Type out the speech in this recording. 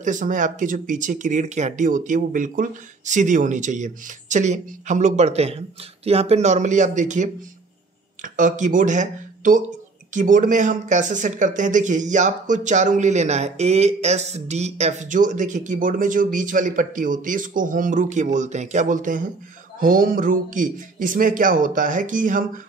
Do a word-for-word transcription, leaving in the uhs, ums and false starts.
समय आपके जो पीछे की रीढ़ की हड्डी होती है वो बिल्कुल सीधी होनी चाहिए। चलिए हम लोग बढ़ते हैं। तो यहाँ पे नॉर्मली आप देखिए कीबोर्ड है, तो कीबोर्ड में हम कैसे सेट करते हैं। देखिए ये आपको चार उंगली लेना है, A S D F. जो देखिए कीबोर्ड में जो बीच वाली पट्टी होती है इसको होम रू की बोलते हैं। क्या बोलते हैं? होम रू की। इसमें क्या होता है कि हम